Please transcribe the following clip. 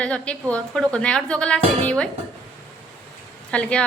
જો ટીપું થોડુંક ને અડધો ગ્લાસ નહીં હોય, ખાલી.